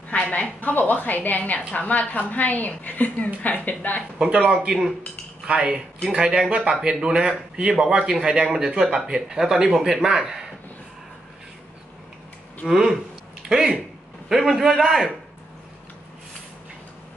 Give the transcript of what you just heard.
หายไหม เขาบอกว่าไข่แดงเนี่ยสามารถทำให้ หายเผ็ดได้ ผมจะลองกินไข่แดงเพื่อตัดเผ็ดดูนะฮะพี่บอกว่ากินไข่แดงมันจะช่วยตัดเผ็ดแล้วตอนนี้ผมเผ็ดมาก เฮ้ยมันช่วยได้